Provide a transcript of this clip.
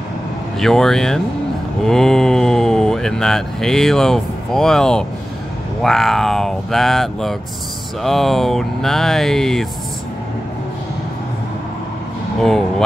Yorion. Ooh, in that halo foil. Wow, that looks so nice. Oh,